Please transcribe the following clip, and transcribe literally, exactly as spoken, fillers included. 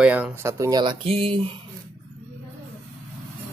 Yang satunya lagi.